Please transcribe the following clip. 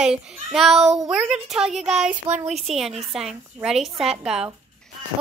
Now, we're going to tell you guys when we see anything. Ready, set, go.